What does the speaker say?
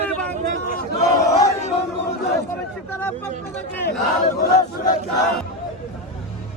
পক্ষ থেকে।